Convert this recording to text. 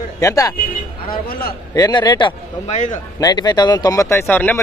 ఎంత ఎన్న rate? 95,000, 95,000. Number.